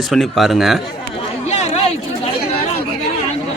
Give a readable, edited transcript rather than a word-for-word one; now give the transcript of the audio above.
பண்ணி பாருங்கள்.